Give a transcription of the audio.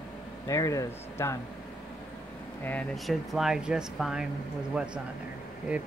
There it is, done. And it should fly just fine with what's on there.